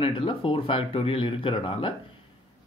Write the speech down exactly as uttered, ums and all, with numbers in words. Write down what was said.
Four factorial இருக்கிறனால.